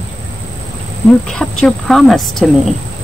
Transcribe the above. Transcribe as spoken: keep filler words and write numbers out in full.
You kept your promise to me.